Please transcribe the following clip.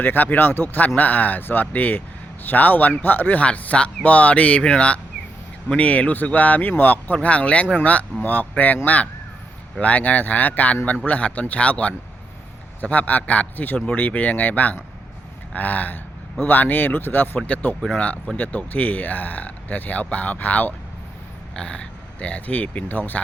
สวัสดีครับพี่น้องทุกท่านนะสวัสดี เช้าวันพฤหัสบดีพี่น้องนะ มื้อนี้รู้สึกว่ามีหมอกค่อนข้างแรงพี่น้องนะหมอกแรงมาก รายงานสถานการณ์วันพฤหัสตอนเช้าก่อน สภาพอากาศที่ชลบุรีเป็นยังไงบ้าง เมื่อวานนี้รู้สึกว่าฝนจะตกพี่น้องนะฝนจะตกที่ แถวแถวป่ามะพร้าว แต่ที่ปิ่นทอง